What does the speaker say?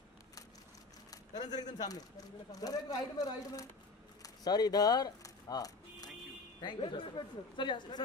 करण sir एकदम सामने। Sir एक राइट में, राइट में। सर इधर। हाँ। Thank you sir. Sir.